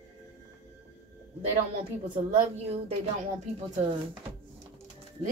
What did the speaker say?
They don't want people to love you. They don't want people to